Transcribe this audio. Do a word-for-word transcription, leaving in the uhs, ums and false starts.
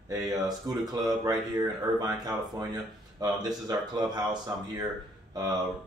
A uh, scooter club right here in Irvine, California. Um, this is our clubhouse. I'm here uh,